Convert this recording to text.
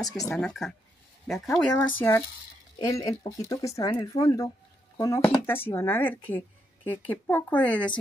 Que están acá. De acá voy a vaciar el poquito que estaba en el fondo con hojitas y van a ver que poco de